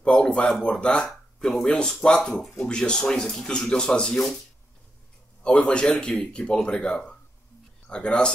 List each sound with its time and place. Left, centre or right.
0.0 s a sound: centre
0.7 s speech: centre
5.4 s speech: centre